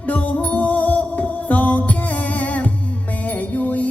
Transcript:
ดู สองแก้มแม่ยุย